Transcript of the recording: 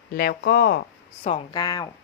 แล้วก็29